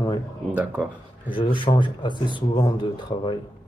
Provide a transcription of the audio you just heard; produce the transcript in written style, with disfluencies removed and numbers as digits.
Ouais. D'accord. Je change assez souvent de travail.